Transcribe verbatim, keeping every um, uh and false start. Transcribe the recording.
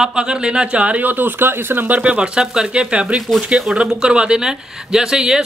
आप अगर लेना चाह रहे हो तो उसका इस नंबर पे व्हाट्सएप करके फैब्रिक पूछ के ऑर्डर बुक करवा देना है। जैसे ये।